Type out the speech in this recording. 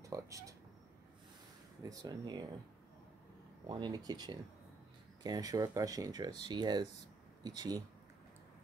Touched. This one here. One in the kitchen. Can't show her because she interests. She has itchy.